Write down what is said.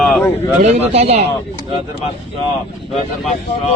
2500, 2500, 2500।